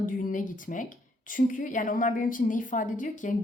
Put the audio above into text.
Düğününe gitmek. Çünkü yani onlar benim için ne ifade ediyor ki? Yani